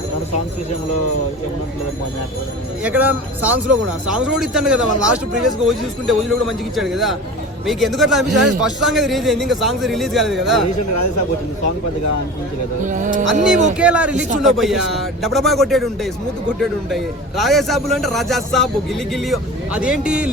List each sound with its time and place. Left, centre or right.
2.8 s a man's voice: centre
12.8 s speech: right
13.7 s a man's voice: centre